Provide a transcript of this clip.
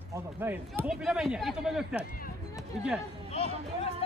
Azaz, mehet. Pompi, ne menj! Itt a mögötted! Igen.